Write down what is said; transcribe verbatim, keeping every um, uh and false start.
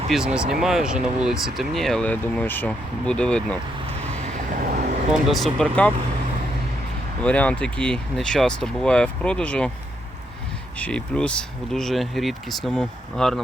Пізно знімаю, вже на вулиці темніє, але я думаю, що буде видно. Honda Super Cub. Варіант, який не часто буває в продажу. Ще й плюс в дуже рідкісному гарному.